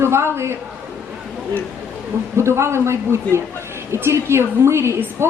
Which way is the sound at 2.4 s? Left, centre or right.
Right.